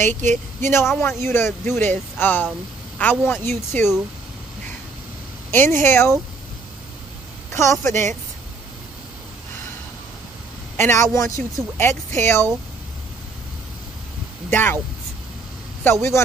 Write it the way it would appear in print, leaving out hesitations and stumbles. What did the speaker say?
Make it. You know, I want you to do this. I want you to inhale confidence, and I want you to exhale doubt. So we're going